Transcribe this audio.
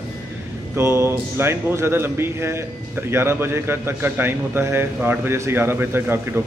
तो लाइन बहुत ज़्यादा लंबी है। 11 बजे का तक का टाइम होता है, 8 बजे से 11 बजे तक आपके।